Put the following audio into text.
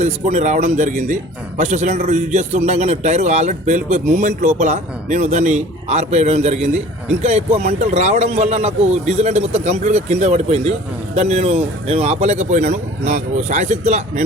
తీసుకొని రావడం జరిగింది. First cylinder use చేస్తుండగానే tyre already పేలిపోయి moment లోపల నేను దాన్ని ఆర్పేయడం జరిగింది. ఇంకా ఎక్కువ మంటలు రావడం వల్ల నాకు డీజిల్ అంటే మొత్తం కంప్లీట్గా కింద పడిపోయింది. దాన్ని నేను ఆపలేకపోయినాను. నాకు శాయశక్తుల నేను.